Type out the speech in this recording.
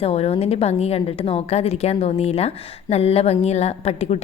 ഓരോന്നിന്റെ ഭംഗി കണ്ടിട്ട് നോക്കാതിരിക്കാൻ തോന്നിയില്ല. നല്ല ഭംഗിയുള്ള പട്ടിക്കുട്ടി.